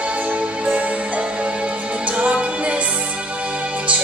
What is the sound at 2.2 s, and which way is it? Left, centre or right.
Music, right.